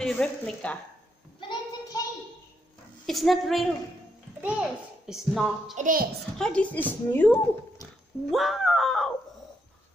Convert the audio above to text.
Replica. But it's a cake. It's not real. It is. It's not. It is. Oh, this is new. Wow.